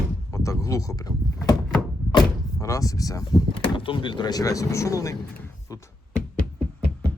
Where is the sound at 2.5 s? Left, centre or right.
Centre.